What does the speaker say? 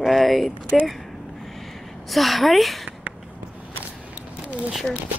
Right there. So, ready? I'm sure.